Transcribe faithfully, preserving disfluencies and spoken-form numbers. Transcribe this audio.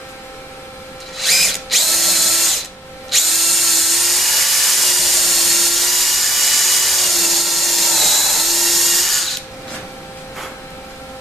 (no speech)